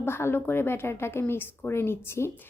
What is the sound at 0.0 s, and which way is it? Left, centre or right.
A woman's voice, left.